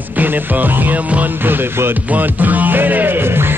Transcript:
Skinny for him, one bullet, but one too many.